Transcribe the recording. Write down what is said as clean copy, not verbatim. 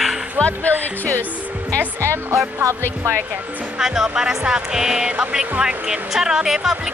What will you choose? SM or public market? Ano, para sa akin, public market. Charot! Eh, public.